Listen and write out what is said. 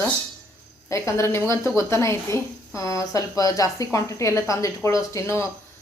ಯಾಕಂದ್ರೆ ನಿಮಗಂತೂ ಗೊತ್ತನ ಐತಿ, ಸ್ವಲ್ಪ ಜಾಸ್ತಿ ಕ್ವಾಂಟಿಟಿ ಎಲ್ಲ ತಂದು ಇಟ್ಕೊಳ್ಳೋಷ್ಟು ಇನ್ನೂ.